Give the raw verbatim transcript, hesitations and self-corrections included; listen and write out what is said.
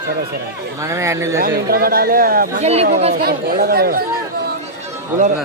మనమే అన్ని.